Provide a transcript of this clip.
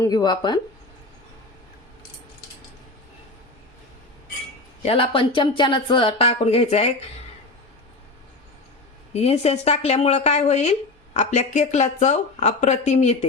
घेऊ आपण. याला पण चमच्यानंच टाकून घ्यायचं आहे. इसेन्स टाकल्यामुळं काय होईल, आपल्या केकला चव अप्रतिम येते.